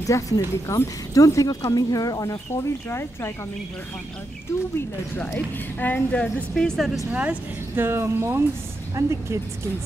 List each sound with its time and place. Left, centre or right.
0.0 s speech: left
2.5 s speech: left
4.7 s a woman's voice: left
6.5 s a woman's voice: centre
7.1 s speech: centre
7.7 s speech: right